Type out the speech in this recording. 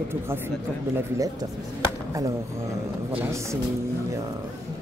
Photographie Porte de la Villette. Alors voilà, c'est.